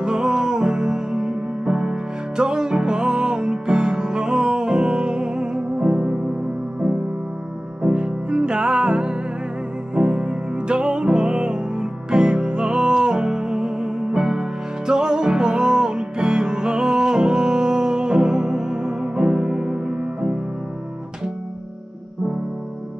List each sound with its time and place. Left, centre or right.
0.0 s music: centre
7.9 s music: centre